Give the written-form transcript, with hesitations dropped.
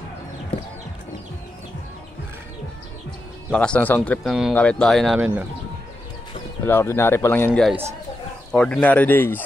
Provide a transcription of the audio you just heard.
Lakas ng sound trip ng kapitbahay namin, no? Wala, ordinary pa lang yan guys. Ordinary days.